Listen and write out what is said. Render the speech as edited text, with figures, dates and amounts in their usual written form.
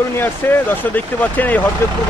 নিয়ে আসছে। দর্শক দেখতে পাচ্ছেন এই হযরতপুর।